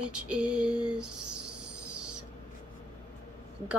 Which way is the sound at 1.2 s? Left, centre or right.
Right.